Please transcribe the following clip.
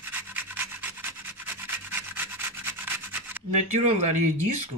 Натерла редиску.